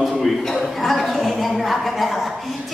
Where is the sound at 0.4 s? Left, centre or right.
Centre.